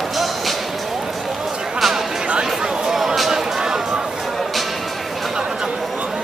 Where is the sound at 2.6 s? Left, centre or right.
Right.